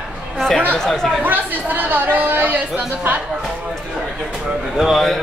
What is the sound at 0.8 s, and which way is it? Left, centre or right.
Speech, centre.